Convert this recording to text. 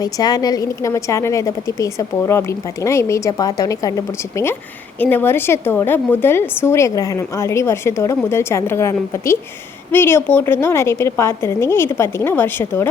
My channel. இன்றைக்கி நம்ம சேனலில் எதை பற்றி பேச போகிறோம் அப்படின்னு பார்த்தீங்கன்னா, இமேஜை பார்த்தோன்னே கண்டுபிடிச்சிருப்பீங்க. இந்த வருஷத்தோட முதல் சூரிய கிரகணம். ஆல்ரெடி வருஷத்தோட முதல் சந்திர கிரகணம் பற்றி வீடியோ போட்டிருந்தோம், நிறைய பேர் பார்த்துருந்தீங்க. இது பார்த்திங்கன்னா வருஷத்தோட